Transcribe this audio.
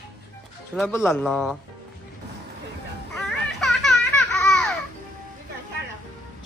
出来不冷了？